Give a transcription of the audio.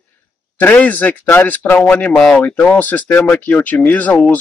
3 hectares para um animal. Então é um sistema que otimiza o uso